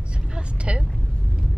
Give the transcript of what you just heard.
It's past 2.